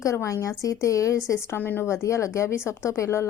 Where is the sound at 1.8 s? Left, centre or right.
Left.